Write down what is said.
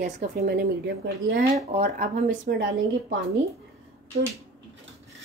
Gas का flame मैंने medium कर दिया है और अब हम इसमें डालेंगे पानी। तो।